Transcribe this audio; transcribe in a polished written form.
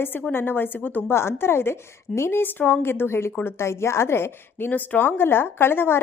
ವಯಸ್ಸಿಗೂ ನನ್ನ ವಯಸ್ಸಿಗೂ ತುಂಬಾ ಅಂತರ ಇದೆ. ನೀನೇ ಸ್ಟ್ರಾಂಗ್ ಎಂದು ಹೇಳಿಕೊಳ್ಳುತ್ತಾ ಇದೆಯಾ, ಆದರೆ ನೀನು ಸ್ಟ್ರಾಂಗ್ ಅಲ್ಲ. ಕಳೆದ ವಾರ.